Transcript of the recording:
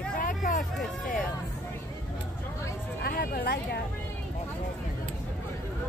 Try CrossFit steps. I haven't like that.